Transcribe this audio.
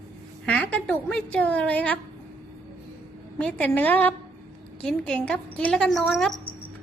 หากระดูกไม่เจอเลยครับ มีแต่เนื้อครับ กินเก่งครับ กินแล้วก็นอนครับ